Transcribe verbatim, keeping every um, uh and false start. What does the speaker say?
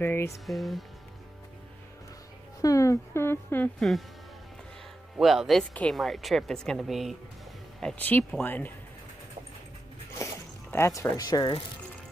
Berry spoon. Hmm, hmm, hmm, hmm. Well, this Kmart trip is gonna be a cheap one. That's for sure.